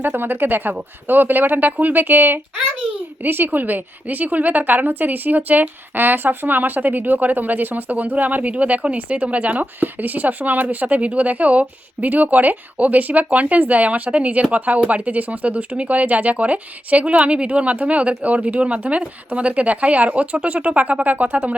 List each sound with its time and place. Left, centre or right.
0.0 s a woman's voice: right